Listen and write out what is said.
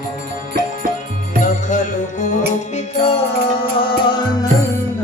न खलु गोपिका।